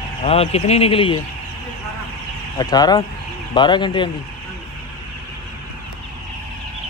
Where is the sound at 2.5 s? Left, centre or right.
Centre.